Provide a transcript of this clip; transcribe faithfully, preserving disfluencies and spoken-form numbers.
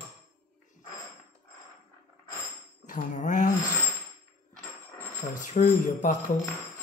Come around, go through your buckle.